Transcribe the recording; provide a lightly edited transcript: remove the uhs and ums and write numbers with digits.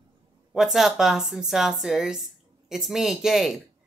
What's up, awesome saucers? It's me, Gabe.